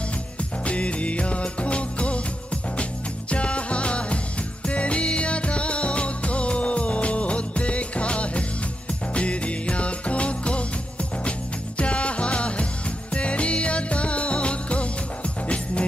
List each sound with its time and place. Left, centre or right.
0.4 s music: left